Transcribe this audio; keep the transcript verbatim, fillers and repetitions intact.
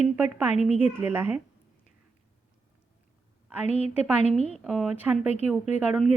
तीन पट पाणी मी घेतलेलं आहे आणि ते पाणी मी छानपैकी उकळी काढून घेत.